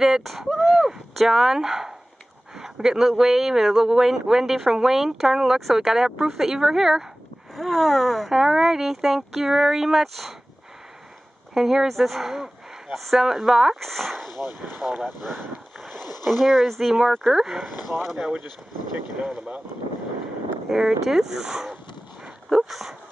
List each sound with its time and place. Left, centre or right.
0.0 s speech: centre
11.5 s speech: centre
14.8 s boat: centre
16.3 s speech: centre
20.7 s speech: centre
22.2 s dog: centre